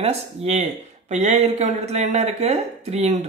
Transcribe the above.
A. இப்போ ஏ இருக்க வேண்டிய இடத்துல என்ன இருக்குது? 3ன்னு.